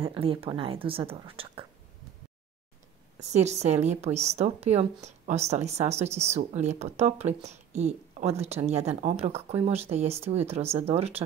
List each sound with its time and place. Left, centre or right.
0.0 s speech: right
3.2 s speech: right